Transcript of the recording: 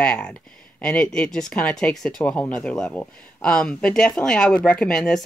Bad. And it just kind of takes it to a whole nother level. But definitely I would recommend this.